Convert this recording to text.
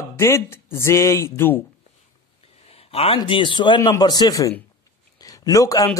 Did they do؟ عندي السؤال number 7، look and